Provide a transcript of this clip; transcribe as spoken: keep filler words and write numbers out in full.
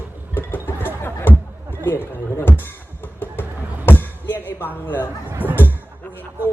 เรียกใครวะเนี่ย เรียกไอ้บังเหรอ กูเห็นกู